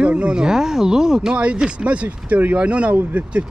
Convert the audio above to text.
No. Yeah, look. No, I just messaged to you. I know now.